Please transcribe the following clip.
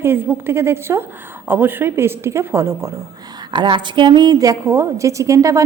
Facebook থেকে দেখছো অবশ্যই পেজটিকে ফলো করো। আর আজকে আমি দেখো যে চিকেনটা।